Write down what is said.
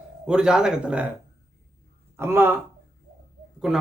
ஒரு ஜாதகத்தில் அம்மா.